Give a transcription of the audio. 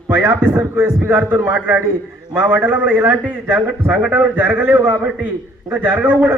పై ఆఫీసర్కు SP గారితో మాట్లాడి మా మండలంలో ఎలాంటి సంఘటనలు జరగలేవు కాబట్టి ఇంకా జరగవు కూడా.